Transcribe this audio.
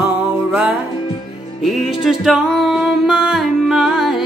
Alright, he's just on my mind.